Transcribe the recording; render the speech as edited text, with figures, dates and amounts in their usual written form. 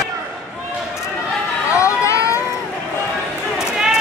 Hold it.